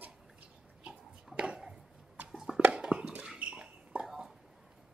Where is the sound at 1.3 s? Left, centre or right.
Right.